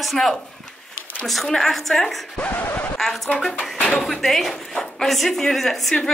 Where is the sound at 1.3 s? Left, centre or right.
Centre.